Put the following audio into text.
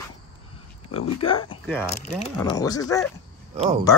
What we got? God damn. Hold on, what's that? Oh.